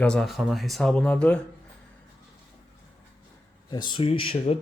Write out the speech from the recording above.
Qazanxana hesabınadır. Suyu, işığı.